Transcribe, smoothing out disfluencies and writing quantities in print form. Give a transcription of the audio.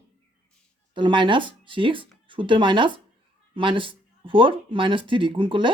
তাহলে -6, সূত্রের minus, -4 -3 গুণ করলে।